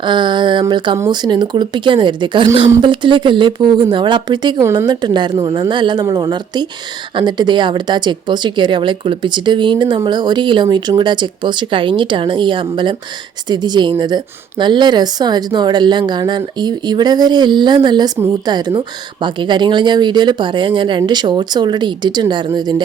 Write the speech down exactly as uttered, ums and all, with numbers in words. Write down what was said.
നമ്മൾ കമ്മൂസിനെ ഒന്ന് കുളിപ്പിക്കാമെന്ന് കരുതി. കാരണം അമ്പലത്തിലേക്കല്ലേ പോകുന്നത്. അവൾ അപ്പോഴത്തേക്ക് ഉണർന്നിട്ടുണ്ടായിരുന്നു. ഉണർന്നല്ല, നമ്മൾ ഉണർത്തി. എന്നിട്ട് ദേ അവിടുത്തെ ആ ചെക്ക് പോസ്റ്റിൽ കയറി അവളെ കുളിപ്പിച്ചിട്ട് വീണ്ടും നമ്മൾ ഒരു കിലോമീറ്ററും കൂടെ ആ ചെക്ക് പോസ്റ്റ് കഴിഞ്ഞിട്ടാണ് ഈ അമ്പലം സ്ഥിതി ചെയ്യുന്നത്. നല്ല രസമായിരുന്നു അവിടെ എല്ലാം കാണാൻ. ഈ ഇവിടെ വരെ എല്ലാം നല്ല സ്മൂത്തായിരുന്നു. ബാക്കി കാര്യങ്ങൾ ഞാൻ വീഡിയോയിൽ പറയാം. ഞാൻ രണ്ട് ഷോർട്സ് ഓൾറെഡി ഇട്ടിട്ടുണ്ടായിരുന്നു ഇതിന്റെ.